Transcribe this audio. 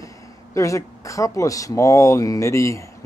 There's a couple of small nitty